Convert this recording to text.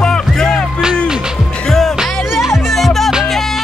I love you, Hip Hop.